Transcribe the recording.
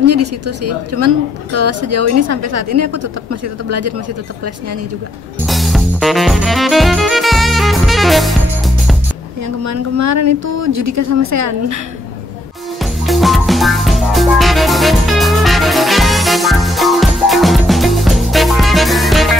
Di situ sih. Cuman sejauh ini sampai saat ini aku masih tetap belajar, masih tetap les nyanyi juga. Yang kemarin-kemarin itu Judika sama Sean.